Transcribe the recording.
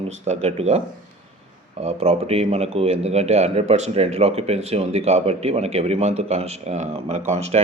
తగ్గట్టుగా ప్రాపర్టీ మనకు, ఎందుకంటే 100% రెంటల్ ఆక్యుపెన్సీ ఉంది కాబట్టి మనకి ఎవ్రీ మంత్ మన కాన్స్టాంట్.